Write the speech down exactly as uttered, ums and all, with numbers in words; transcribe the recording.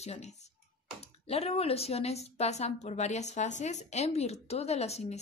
Las revoluciones pasan por varias fases en virtud de las